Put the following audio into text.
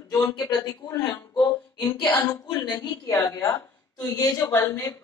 जो उनके प्रतिकूल हैं उनको इनके अनुकूल नहीं किया गया, तो ये जो